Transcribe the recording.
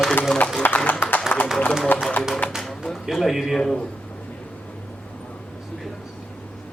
ಹಾಗೆ ದೊಡ್ಡಮ್ಮ ಬಂದಿದ್ದಾರೆ, ಎಲ್ಲ ಹಿರಿಯರು.